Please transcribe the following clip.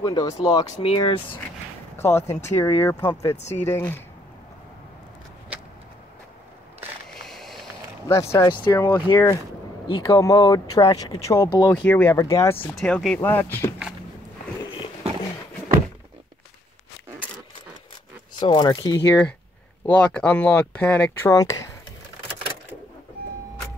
Windows, locks, mirrors, cloth interior, pump fit seating. Left side steering wheel here, eco mode, traction control below here. We have our gas and tailgate latch. So on our key here, lock, unlock, panic, trunk.